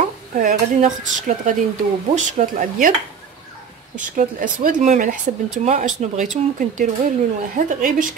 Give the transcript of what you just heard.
غادي ناخذ الشكلاط، غادي ندوبو الشكلاط الأبيض والشكلاط الأسود. المهم على حسب نتوما اشنو بغيتو، ممكن ديروا غير لون واحد غير باش.